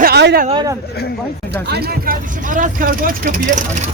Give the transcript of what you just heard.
Aynen. Aynen kardeşim, Aras Kargo, aç kapıyı.